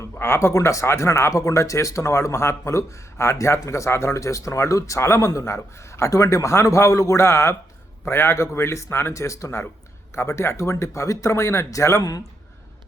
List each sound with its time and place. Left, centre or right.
0.0 s speech: left